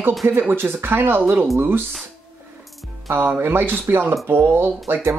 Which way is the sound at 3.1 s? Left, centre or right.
Right.